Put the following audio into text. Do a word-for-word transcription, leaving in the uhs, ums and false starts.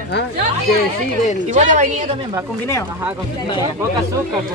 ¿Ah? Sí, sí, del... Y vos de vainilla también va, con guineo. Ajá, con guineo. Poca azúcar.